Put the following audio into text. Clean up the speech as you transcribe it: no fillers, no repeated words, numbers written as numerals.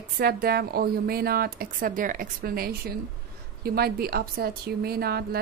Accept them or you may not accept their explanation. You might be upset. You may not let